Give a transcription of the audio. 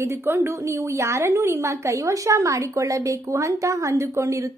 ತೆಗೆದುಕೊಂಡು ನೀವು ಯಾರನ್ನು ನಿಮ್ಮ ಕೈವಶ ಮಾಡಿಕೊಳ್ಳಬೇಕು ಅಂತ ಅಂದುಕೊಂಡಿರುತ್ತೀರಿ.